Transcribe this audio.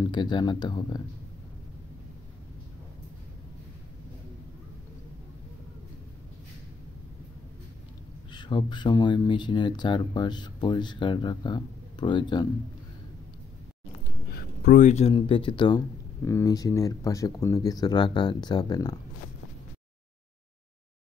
কে জানাতে হবে। সব সময় মেশিনের চারপাশ পরিষ্কার রাখা প্রয়োজন। প্রয়োজন ব্যতীত মেশিনের পাশে কোনো কিছু রাখা যাবে না।